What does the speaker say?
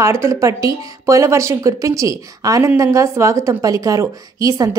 హారతులు పట్టి పూలవర్షం కురిపించి ఆనందంగా స్వాగతం పలికారు. ఈ సందర్భంగా.